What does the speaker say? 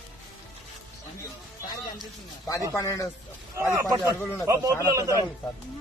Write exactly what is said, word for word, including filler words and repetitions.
పది పన్నెండు పది పన్నెండు అడుగులు ఉన్నాయి సార్. చాలా పెద్దగా ఉంది సార్.